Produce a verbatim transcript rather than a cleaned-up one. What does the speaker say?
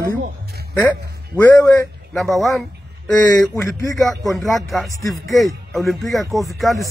Eh, wewe number one, eh, ulipiga contractor Steve K, ulimpiga kofi kali.